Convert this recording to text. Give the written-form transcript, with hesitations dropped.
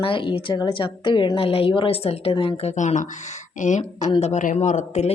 ഈച്ചകൾ ചത്ത് വീഴുന്ന ലൈവ് റിസൾട്ട് നിങ്ങൾക്ക് കാണാം. എന്താ പറയുക, മുറത്തിൽ.